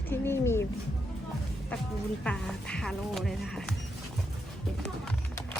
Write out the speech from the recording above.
ที่นี่มี ตระกูลปลาทาโร่เลยนะคะ